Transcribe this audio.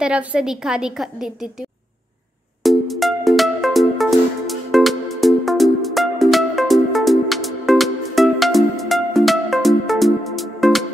तरफ से दिखा देती हूँ।